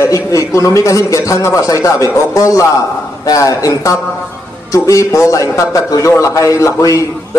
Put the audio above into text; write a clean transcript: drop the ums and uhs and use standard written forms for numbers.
Economic ahin ke thang avarsai ta ave. Okol la ingtap chu-e po, la ingtap kachojor lahai lahui